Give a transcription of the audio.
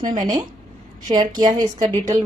में मैंने शेयर किया है इसका डिटेल।